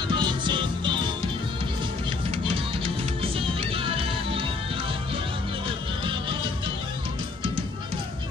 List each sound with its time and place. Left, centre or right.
0.1 s music: centre
2.4 s music: centre